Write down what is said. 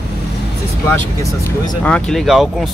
Esses plásticos aqui, essas coisas. Ah, que legal. O